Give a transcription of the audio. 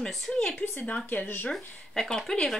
Je me souviens plus c'est dans quel jeu. Fait qu'on peut les